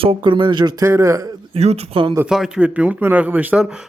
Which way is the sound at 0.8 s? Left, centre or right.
Right.